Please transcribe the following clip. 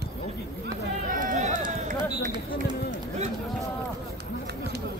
여기 운동장에 하고 하면은.